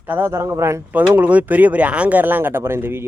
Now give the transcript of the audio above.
கதவை திறங்க ஃப்ரெண்ட். இப்போ வந்து உங்களுக்கு வந்து பெரிய பெரிய ஆங்கர்லாம் கட்ட போகிறேன் இந்த வீடியோ.